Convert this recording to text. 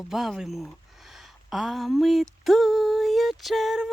Добавимо. А ми тую червону.